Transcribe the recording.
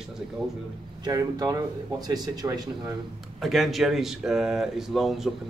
As it goes, really. Jerry McDonagh, what's his situation at the moment? Again, Jerry's his loan's up in